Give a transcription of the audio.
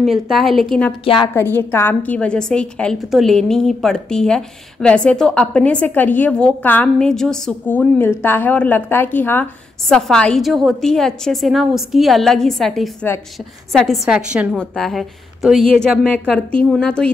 मिलता है, लेकिन अब क्या करिए, काम की वजह से एक हेल्प तो लेनी ही पड़ती है। वैसे तो अपने से करिए वो काम में जो सुकून मिलता है और लगता है कि हाँ सफाई जो होती है अच्छे से ना, उसकी अलग ही सेटिस्फैक्शन होता है। तो ये जब मैं करती हूँ ना तो।